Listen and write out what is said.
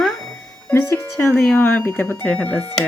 Müzik çalıyor. Bir de bu tarafa basıyorum.